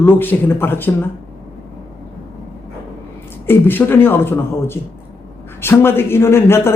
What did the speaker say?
লোক সেখানে পাঠাচ্ছেন না? এই বিষয়টা নিয়ে আলোচনা হওয়া উচিত। সাংবাদিক ইউনিয়নের নেতারা।